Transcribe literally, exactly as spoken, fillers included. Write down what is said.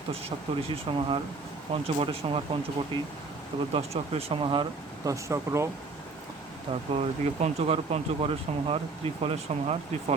সপ্ত ঋষির সমাহার, পঞ্চবটের সমাহার পঞ্চবটী, তারপর দশ চক্রের সমাহার দশ চক্র, তারপর এদিকে পঞ্চকর পঞ্চকরের সমাহার, ত্রিফলের সমাহার ত্রিফল।